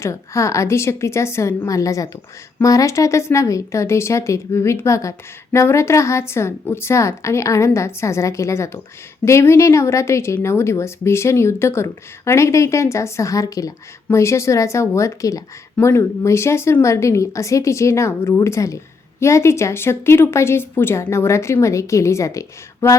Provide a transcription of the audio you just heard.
हा आदिशक्तीचा सण मानला जातो. महाराष्ट्रातच नव्हे तर देशातील विविध भागात नवरात्र हा सण उत्साहात आणि आनंदात साजरा केला जातो. देवीने नवरात्रीचे 9 दिवस भीषण युद्ध करून अनेक दैत्यांचा संहार केला, महिषासुराचा वध केला, म्हणून महिषासुर मर्दिनी असे तिचे नाव रूढ झाले. या तिच्या शक्तिरूपाचीच पूजा नवरात्रीमध्ये केली जाते.